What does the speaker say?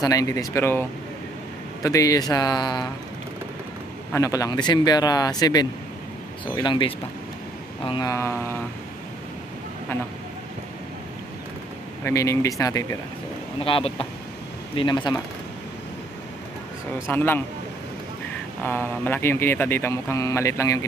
Sa 90 days, pero today is ano pa lang, December 7. So ilang days pa ang ano remaining days na natitira. So nakaabot pa, hindi na masama. So sana lang malaki yung kinita dito, mukhang maliit lang yung